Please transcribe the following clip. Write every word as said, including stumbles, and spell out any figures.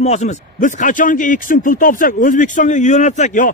Iltimosimiz. Biz qachonki ikki so'm pul topsak, O'zbekistonga jo'natsak yo.